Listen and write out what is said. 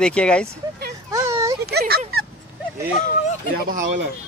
देखिए गाइस।